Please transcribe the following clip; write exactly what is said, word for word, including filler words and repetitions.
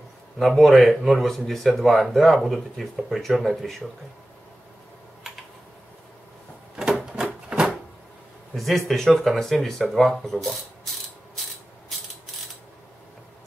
Наборы ноль восемьдесят два эм дэ а будут идти с такой черной трещоткой. Здесь трещотка на семьдесят два зуба.